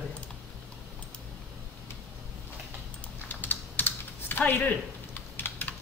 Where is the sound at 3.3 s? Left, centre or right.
Left.